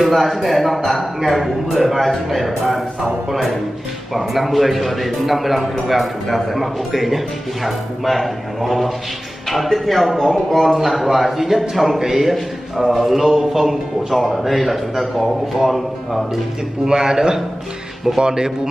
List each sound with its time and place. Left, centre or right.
0.0 s a man's voice: centre
4.1 s a man's voice: centre
16.8 s a man's voice: right